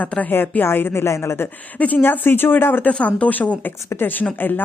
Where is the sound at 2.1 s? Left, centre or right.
Left.